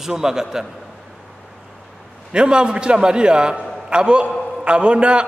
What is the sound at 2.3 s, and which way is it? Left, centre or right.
A man's voice, centre.